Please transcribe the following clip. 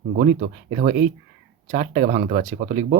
গণিত। এ দেখো এই 4টাকে ভাঙতে পারছি, কত লিখবো?